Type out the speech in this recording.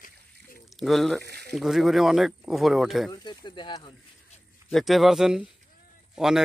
ঘুরে ঘুরে অনেক উপরে ওঠে। দেখতে পারছেন অনেক।